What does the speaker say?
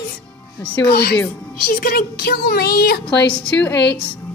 Let's see what we do. She's gonna kill me. Place 2 eights.